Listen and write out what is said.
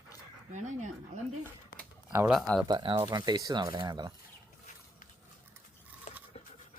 വേണോ ഞാൻ അവളെന്തേ? അവള് അകത്ത. ഞാൻ പറഞ്ഞ ടേസ്റ്റ് നോക്കട്ടെ എങ്ങനെ ഉണ്ടെന്ന്.